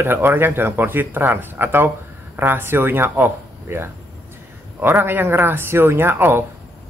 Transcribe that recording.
Adalah orang yang dalam kondisi trans atau rasionya off ya. Orang yang rasionya off.